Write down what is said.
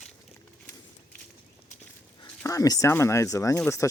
А місцями навіть зелені листочки.